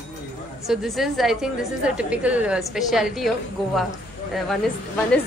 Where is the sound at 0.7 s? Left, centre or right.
Centre.